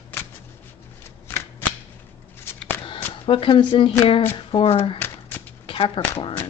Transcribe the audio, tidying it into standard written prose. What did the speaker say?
What comes in here for Capricorn?